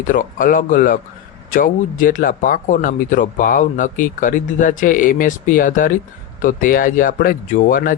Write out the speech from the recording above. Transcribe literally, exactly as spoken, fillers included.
મિત્રો અલગ અલગ ચૌદ જેટલા પાકોના મિત્રો ભાવ નક્કી કરી દીધા છે એમએસપી આધારિત, તો તે આજે આપણે જોવાના.